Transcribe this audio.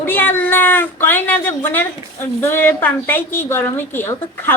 ওরে আল্লাহ, কয় না যে বোনের দইয়ের পান্তাই কি গরমে কি, ও তো।